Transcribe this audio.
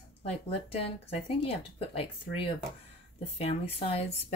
like Lipton, because I think you have to put like 3 of the family size.